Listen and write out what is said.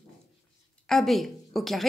AB au carré.